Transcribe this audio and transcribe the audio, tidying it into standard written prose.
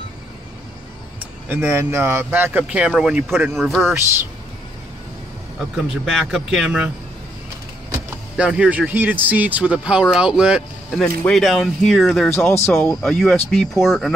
And then backup camera when you put it in reverse. Up comes your backup camera. Down here's your heated seats with a power outlet. And then way down here, there's also a USB port,